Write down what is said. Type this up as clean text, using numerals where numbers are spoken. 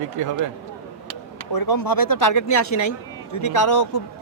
বিক্রি হবে? ওইরকম ভাবে তো টার্গেট নিয়ে আসি নাই, যদি কারো খুব।